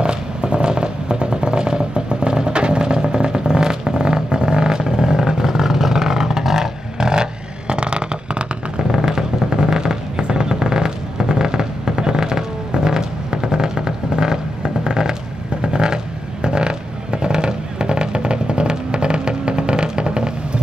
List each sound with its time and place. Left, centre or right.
0.0 s vehicle: right
8.9 s vehicle: right